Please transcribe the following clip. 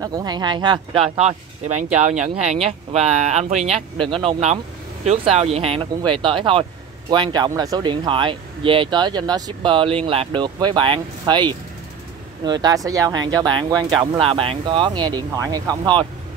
Nó cũng hay hay ha. Rồi thôi thì bạn chờ nhận hàng nhé. Và anh Phi nhắc đừng có nôn nóng, trước sau gì hàng nó cũng về tới thôi. Quan trọng là số điện thoại về tới trên đó shipper liên lạc được với bạn thì người ta sẽ giao hàng cho bạn. Quan trọng là bạn có nghe điện thoại hay không thôi.